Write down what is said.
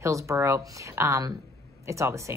Hillsborough. It's all the same.